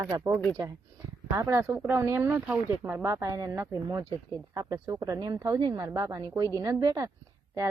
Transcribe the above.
પાછા ભોગી જાય. આપણા છોકરાઓને એમ ન થવું જોઈએ કે મારા બાપા એને નકરી મોજ જ કરી. આપણા છોકરાને એમ થવું જોઈએ કે મારા બાપાની કોઈ દી નથી બેઠા. ત્યારે.